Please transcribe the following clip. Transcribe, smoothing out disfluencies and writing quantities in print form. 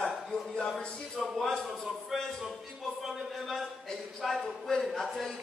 You have received some words from some friends, some people, family members, and you try to quit it. I tell you.